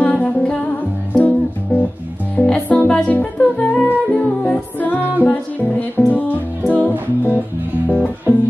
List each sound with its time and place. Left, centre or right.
0.0 s music: left